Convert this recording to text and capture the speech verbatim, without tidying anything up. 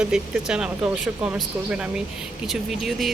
দেখতে চান আমাকে অবশ্যই কমেন্টস করবেন, আমি কিছু ভিডিও দিয়ে।